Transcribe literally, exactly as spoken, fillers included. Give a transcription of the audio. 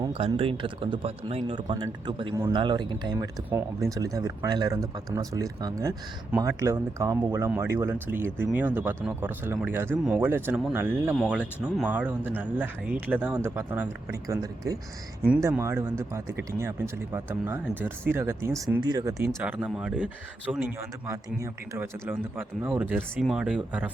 கன்றுன்றதுக்கு வந்து பார்த்தோம்னா இன்னொரு பன்னெண்டு டு பதிமூணு நாள் வரைக்கும் டைம் எடுத்துக்கும் அப்படின்னு சொல்லி தான் விற்பனையாளர் வந்து பார்த்தோம்னா சொல்லியிருக்காங்க. மாட்டில் வந்து காம்பு வளம், மடி வளம்னு சொல்லி எதுவுமே வந்து பார்த்தோம்னா குறை சொல்ல முடியாது. முகலட்சணமும் நல்ல முகலட்சணம். மாடு வந்து நல்ல ஹைட்டில் தான் வந்து பார்த்தோம்னா விற்பனைக்கு வந்திருக்கு. இந்த மாடு வந்து பார்த்துக்கிட்டிங்க அப்படின்னு சொல்லி பார்த்தோம்னா ஜெர்சி ரகத்தையும் சிந்தி ரகத்தையும் சார்ந்த மாடு. ஸோ நீங்கள் வந்து பார்த்தீங்க அப்படின்ற பட்சத்தில் வந்து பார்த்தோம்னா ஒரு ஜெர்சி மாடு.